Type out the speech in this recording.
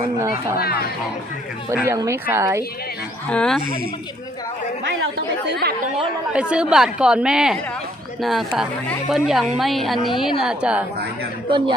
นะคะ เปิ้นยังไม่ขาย ฮะ ไม่เราต้องไปซื้อบัตรตรงโน้นแล้ว ไปซื้อบัตรก่อนแม่ นะคะเปิ้นยังไม่อันนี้นะจ๊ะ เปิ้นยัง